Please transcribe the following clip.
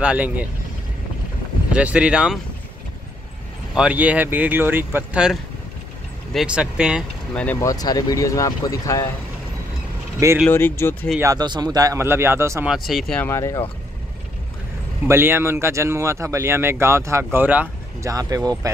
डालेंगे। जय श्री राम। और ये है वीर लोरिक पत्थर, देख सकते हैं, मैंने बहुत सारे वीडियोस में आपको दिखाया है। वीर लोरिक जो थे यादव समुदाय, मतलब यादव समाज से ही थे हमारे। और बलिया में उनका जन्म हुआ था। बलिया में एक गांव था गौरा, जहाँ पे वो पैदा।